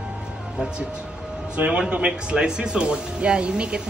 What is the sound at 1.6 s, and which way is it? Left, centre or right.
Speech, right.